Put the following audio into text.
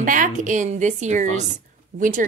Back in this year's Winter